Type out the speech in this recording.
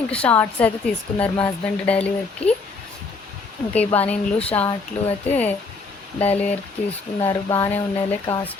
ఇంకా షార్ట్స్ అయితే తీసుకున్నారు మా హస్బెండ్ డైలీ వేర్కి. ఇంకా ఈ బనీన్లు షార్ట్లు అయితే డైలీ వేర్కి తీసుకున్నారు. బాగానే ఉన్నాయిలే కాస్ట్.